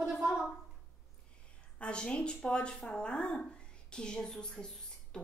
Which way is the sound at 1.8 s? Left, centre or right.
Centre.